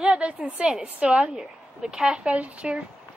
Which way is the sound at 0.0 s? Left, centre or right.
Centre.